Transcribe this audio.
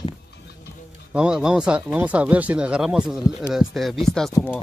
Vamos a ver si agarramos vistas como.